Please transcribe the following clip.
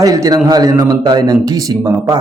Dahil tinanghali na naman tayo ng gising mga.